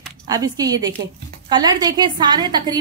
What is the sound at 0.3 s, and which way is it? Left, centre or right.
A woman's voice, centre.